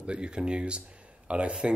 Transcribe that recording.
that you can use. And I think